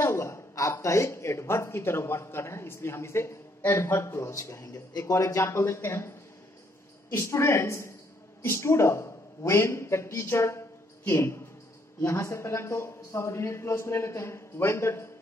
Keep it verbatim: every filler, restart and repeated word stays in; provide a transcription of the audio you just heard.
हुआ? आपका एक एडवर्ब की तरह वर्क कर रहा है, इसलिए हम इसे एडवर्ब क्लॉज कहेंगे। एक और एग्जांपल देखते हैं। Students stood up when the teacher came. यहां से पहले हम तो सबऑर्डिनेट क्लॉज को ले लेते हैं। When the